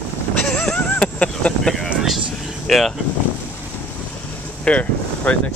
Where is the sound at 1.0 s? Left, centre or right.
Left.